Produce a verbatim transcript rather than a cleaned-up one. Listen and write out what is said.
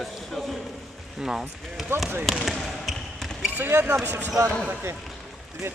No. Dobrze jest. Jeszcze jedna by się przydała, takie. Dwie.